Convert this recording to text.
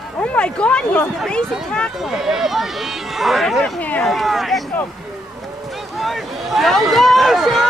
Oh my God, he's an amazing tackler. Go, go, Sean!